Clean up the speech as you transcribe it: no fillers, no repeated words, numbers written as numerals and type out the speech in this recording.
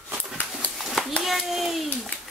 Yay!